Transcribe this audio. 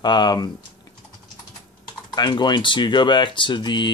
I'm going to go back to the